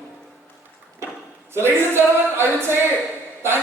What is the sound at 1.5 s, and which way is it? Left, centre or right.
A capella, right.